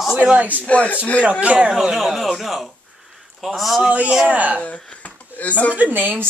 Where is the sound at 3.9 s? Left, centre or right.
Right.